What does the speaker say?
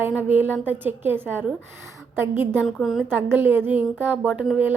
పైన వేలంతా చెక్కేశారు. తగ్గిద్ది అనుకుని తగ్గలేదు. ఇంకా బొటన వేలు.